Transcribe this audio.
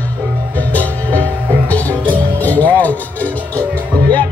Wow. Ya.